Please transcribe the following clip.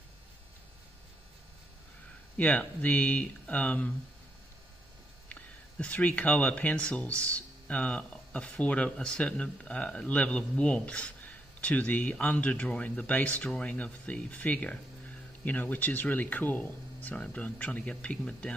Yeah, the three color pencils afford a certain level of warmth to the underdrawing, the base drawing of the figure, you know, which is really cool. Sorry, I'm trying to get pigment down.